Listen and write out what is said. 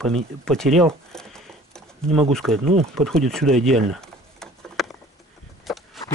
потерял. Не могу сказать. Ну, подходит сюда идеально.